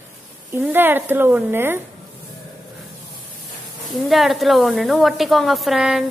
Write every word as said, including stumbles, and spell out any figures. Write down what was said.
இந்த இடத்துல ஒன்று, இந்த இடத்துல ஒன்றுன்னு ஒட்டிக்கோங்க ஃப்ரெண்ட்ஸ்.